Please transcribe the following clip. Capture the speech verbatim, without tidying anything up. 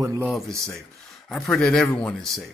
And love is safe. I pray that everyone is safe.